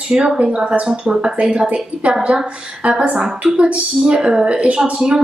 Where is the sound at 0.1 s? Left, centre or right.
Right.